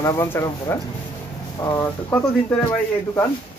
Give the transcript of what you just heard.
বাঞ্ছারামপুর। তো কতদিন ধরে ভাই এই দোকান?